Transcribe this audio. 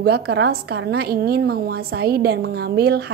Juga keras karena ingin menguasai dan mengambil.